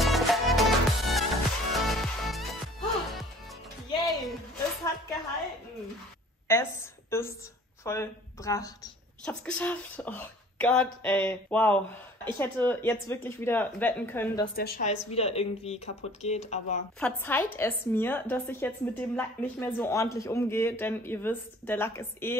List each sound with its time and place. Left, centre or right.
0.0 s music: centre
3.9 s music: centre
6.4 s a sound: centre
9.2 s speech: centre
14.5 s speech: left
17.0 s speech: centre